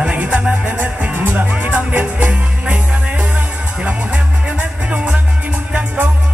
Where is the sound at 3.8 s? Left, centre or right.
Centre.